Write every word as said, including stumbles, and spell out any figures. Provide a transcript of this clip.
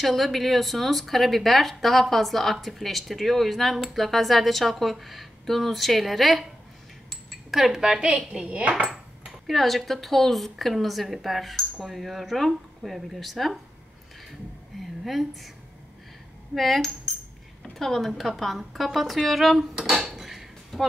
Biliyorsunuz karabiber daha fazla aktifleştiriyor. O yüzden mutlaka zerdeçal koyduğunuz şeylere karabiber de ekleyin. Birazcık da toz kırmızı biber koyuyorum. Koyabilirsem. Evet. Ve tavanın kapağını kapatıyorum.